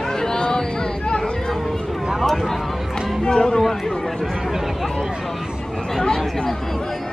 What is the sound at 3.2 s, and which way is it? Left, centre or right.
Speech, left.